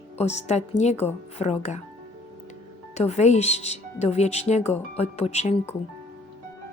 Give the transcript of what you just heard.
Ostatniego wroga. To wejść do wiecznego odpoczynku.